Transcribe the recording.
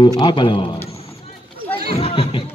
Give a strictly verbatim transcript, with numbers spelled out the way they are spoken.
Abalos.